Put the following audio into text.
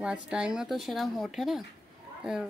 Watch টাইমও তো সেরকম ওঠে না।